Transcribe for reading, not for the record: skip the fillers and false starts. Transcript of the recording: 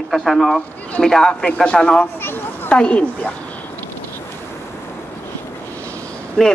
Sanoo, mitä Afrikka sanoo, tai Intia. Ne.